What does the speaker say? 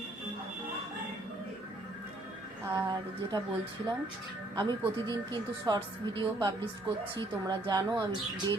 আর যেটা বলছিলাম, আমি প্রতিদিন কিন্তু shorts video publish করছি, তোমরা জানো আমি।